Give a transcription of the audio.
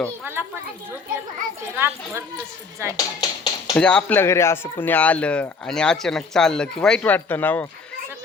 मला पण झोप येत नव्हती रातभर, तशीच जागी. म्हणजे आपल्या घरी असं कुणी आलं आणि अचानक चाललं की वाईट वाटतं ना हो.